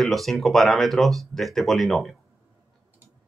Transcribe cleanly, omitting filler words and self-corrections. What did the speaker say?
Los cinco parámetros de este polinomio.